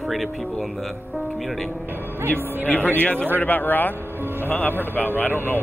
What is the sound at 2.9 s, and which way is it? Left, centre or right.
A man's voice, left.